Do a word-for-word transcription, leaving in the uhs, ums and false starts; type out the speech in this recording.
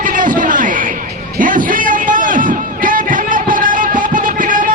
చేస్తున్నాయి. SVM K Kannappa గారు, తోపుదుర్తి గ్రామం.